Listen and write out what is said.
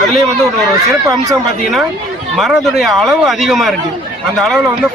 அதுலேயே வந்து ஒரு சிறப்பு அம்சம் பார்த்தீங்கன்னா மரத்துடைய அளவு அதிகமாக இருக்குது. அந்த அளவில் வந்து.